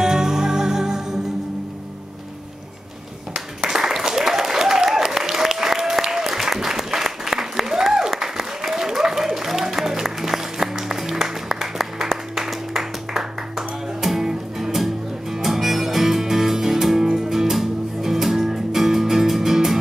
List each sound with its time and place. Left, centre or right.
0.0 s music: centre
3.3 s a sound: centre
4.1 s applause: centre
12.4 s music: centre